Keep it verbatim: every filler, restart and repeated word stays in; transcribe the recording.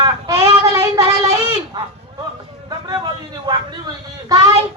ए अगं, लाईन धरा, लाईन. हा, हो, दमरे भाऊ, वाकडी होई. काय?